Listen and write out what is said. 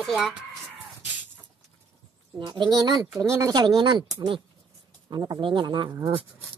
Siya. Linginon, linginon siya, linginon. Ani. Ani paglingin ana. Oh.